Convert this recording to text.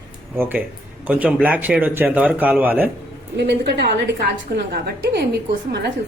Okay, కొంచెం black shade వచ్చేంత వరకు కాలవాలి. మేము ఎందుకంటే ఆల్రెడీ కాల్చుకున్నాం కాబట్టి మేము మీకోసం అలా.